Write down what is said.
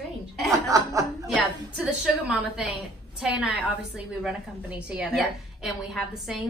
Strange. Yeah, to the sugar mama thing, Tay and I, obviously, we run a company together, and we have the same